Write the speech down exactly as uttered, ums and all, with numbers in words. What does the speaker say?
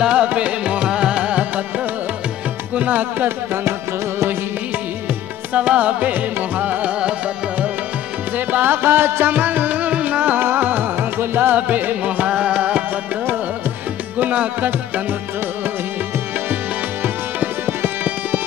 गुलाबे मोहब्बत गुनाह कतन तोही सवाबे मोहब्बत ज़ेबा चमन्ना गुलाबे मोहब्बत गुनाह कतन तोही।